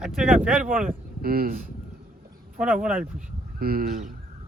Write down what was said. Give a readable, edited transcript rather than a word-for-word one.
கத்திரிக்காய் பேர் போனது. பூரா ஊடாகி போச்சு. ம்.